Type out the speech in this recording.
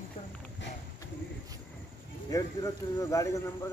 803 गाड़ी का नंबर।